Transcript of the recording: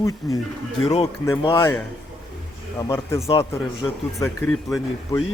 Дірок немає. Амортизатори вже тут закріплені по.